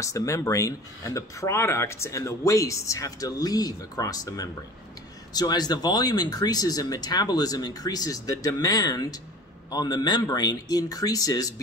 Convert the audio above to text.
The membrane, and the products and the wastes have to leave across the membrane. So as the volume increases and metabolism increases, the demand on the membrane increases.